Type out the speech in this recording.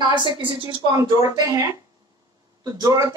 से किसी चीज को हम जोड़ते हैं तो जोड़ते।